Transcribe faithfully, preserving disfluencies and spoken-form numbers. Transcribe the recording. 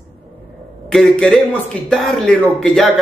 Que queremos quitarle lo que ya